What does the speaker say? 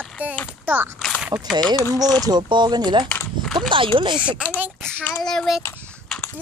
Then it stops. OK，咁 roll 一條波，跟住咧，咁但係如果你食 And then color it.